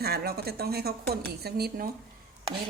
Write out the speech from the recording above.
ถาดเราก็จะต้องให้เขาข้นอีกสักนิดเนาะ นี่